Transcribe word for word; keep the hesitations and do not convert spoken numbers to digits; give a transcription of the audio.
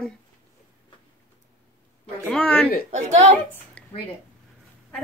Come on. Read it. Let's go. Read it.